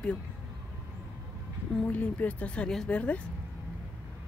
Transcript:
Muy limpio estas áreas verdes.